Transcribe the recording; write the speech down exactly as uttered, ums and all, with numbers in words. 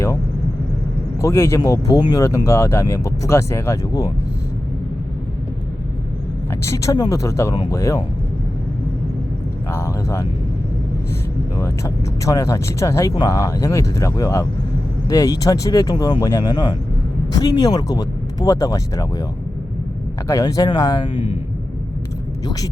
거기에 이제 뭐 보험료라든가 그다음에 뭐 부가세 해가지고 한 칠천 정도 들었다 그러는 거예요. 아, 그래서 한 육천에서 한 칠천 사이구나 생각이 들더라고요. 아, 근데 이천칠백 정도는 뭐냐면은 프리미엄을 뽑았다고 하시더라고요. 아까 연세는 한 육십.